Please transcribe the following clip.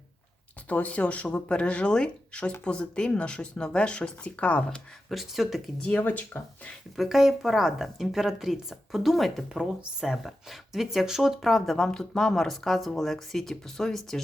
З того всього, що ви пережили, щось позитивне, щось нове, щось цікаве. Ви ж все-таки дівчинка. І яка є порада, імператриця? Подумайте про себе. Дивіться, якщо от правда вам тут мама розказувала, як в світі по совісті.